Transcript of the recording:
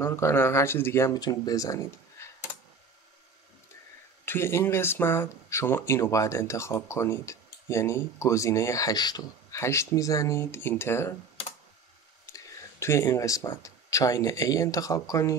رو کنم، هر چیز دیگه هم می‌تونید بزنید. توی این قسمت شما اینو باید انتخاب کنید، یعنی گزینه 8 رو 8 می‌زنید، enter. توی این قسمت chain A انتخاب کنید.